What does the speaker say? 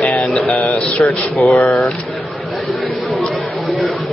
And search for.